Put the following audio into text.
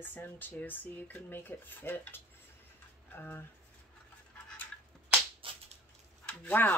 This into so you can make it fit. Wow.